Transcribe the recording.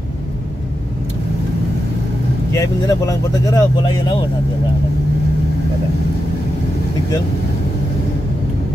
Cabin जना बोलाउनु पर्छ के र बोलाइएन हौ साथीहरू। दिक्तेल।